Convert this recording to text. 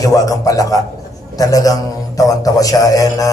Hiwagang Palaka. Talagang tawan-tawa siya and